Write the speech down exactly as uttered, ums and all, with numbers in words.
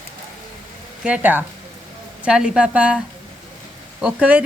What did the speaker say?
കേട്ടാ ചാർലി പാപ്പ ഒക്കെ.